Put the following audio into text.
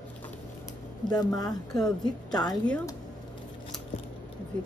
Da marca Vitalia.